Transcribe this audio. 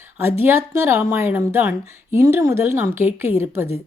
அத்தியாத்ம ராமாயணம்தான் இன்று முதல் நாம் கேட்க இருப்பது.